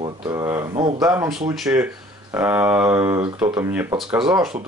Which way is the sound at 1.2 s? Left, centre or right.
Centre.